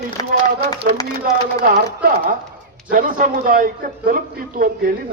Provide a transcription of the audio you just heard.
ನಿಜವಾದ ಸಂವಿಧಾನದ ಅರ್ಥ ಜನಸಮುದಾಯಕ್ಕೆ ತಲುಪ್ತಿತ್ತು ಅಂತ ಹೇಳಿ.